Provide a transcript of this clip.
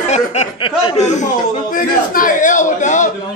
Couple of them hoes on The biggest night ever, dog.